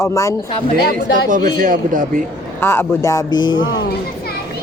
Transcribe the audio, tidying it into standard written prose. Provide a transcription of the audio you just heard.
Oman? Hindi, stopover siya Abu Dhabi. Ah, Abu Dhabi.